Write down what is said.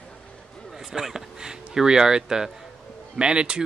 Let's go in. Here we are at the Manitou